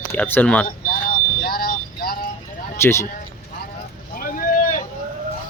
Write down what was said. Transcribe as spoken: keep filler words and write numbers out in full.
Capsule mall వచ్చేసి.